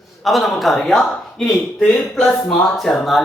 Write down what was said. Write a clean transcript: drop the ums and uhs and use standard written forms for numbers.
അപ്പൊ നമുക്കറിയാം, ഇനി ത് പ്ലസ് മാ ചേർന്നാൽ.